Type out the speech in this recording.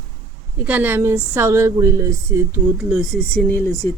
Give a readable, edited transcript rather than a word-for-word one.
এখানে আমি চাউলের গুঁড়ি লইছি, দুধ লইছি, চিনি লইছি।